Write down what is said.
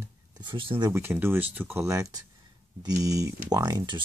The first thing that we can do is to collect the y-intercept.